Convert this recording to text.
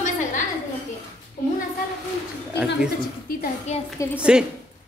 Mesa grande, sino que como una sala chiquitita, una mesa chiquitita aquí, así que Sí.